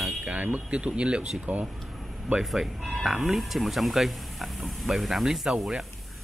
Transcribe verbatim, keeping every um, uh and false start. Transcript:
Cái mức tiêu thụ nhiên liệu chỉ có bảy phẩy tám lít trên một trăm cây, à, bảy phẩy tám lít dầu đấy ạ.